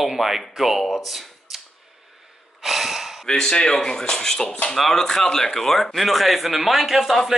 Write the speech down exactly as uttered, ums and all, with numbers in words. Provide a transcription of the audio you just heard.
Oh my god. W C ook nog eens verstopt. Nou, dat gaat lekker hoor. Nu nog even een Minecraft aflevering.